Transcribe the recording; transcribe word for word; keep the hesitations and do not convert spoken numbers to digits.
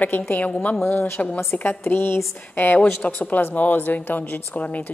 Para quem tem alguma mancha, alguma cicatriz, é, ou de toxoplasmose, ou então de descolamento.